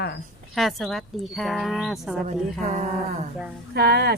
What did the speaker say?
ค่ะ สวัสดีค่ะ สวัสดีค่ะ ค่ะ